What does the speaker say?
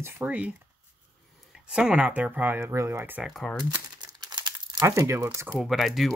It's free. Someone out there probably really likes that card. I think it looks cool, but I do